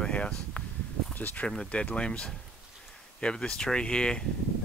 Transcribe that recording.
The house, just trim the dead limbs. Yeah, but this tree here,